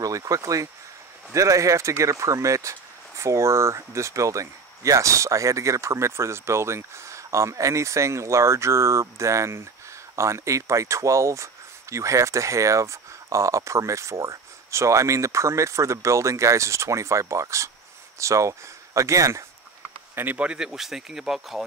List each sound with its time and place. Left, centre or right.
0.0 s speech: right
20.3 s speech: centre